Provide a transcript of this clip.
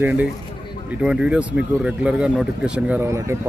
చేయండి. ఇటువంటి వీడియోస్ మీకు రెగ్యులర్గా నోటిఫికేషన్గా రావాలంటే.